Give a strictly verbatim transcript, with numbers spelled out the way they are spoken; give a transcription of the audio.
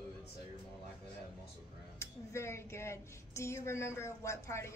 So you're more likely to have muscle cramps. Very good. Do you remember what part of